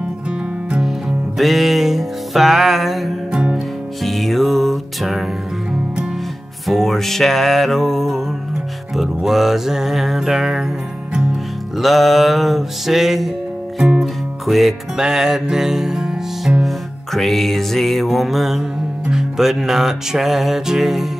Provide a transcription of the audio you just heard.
Big fire, heel turn, foreshadowed but wasn't earned. Love sick, quick madness, crazy woman, but not tragic.